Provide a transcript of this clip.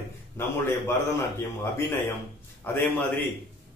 நம்மளுடைய பரதநாட்டியம், அபிநயம், அதே மாதிரி.